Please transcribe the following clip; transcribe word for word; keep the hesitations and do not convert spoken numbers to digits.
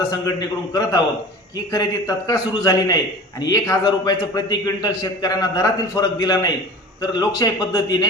संघटनेकडून करत आहोत की खरेदी तत्काळ सुरू झाली नाही आणि एक हजार रुपयाचं प्रति क्विंटल शेतकऱ्यांना दरातील फरक दिला नाही तर लोकशाही पद्धतीने.